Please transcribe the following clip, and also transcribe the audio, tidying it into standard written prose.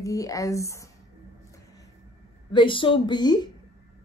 As they should be.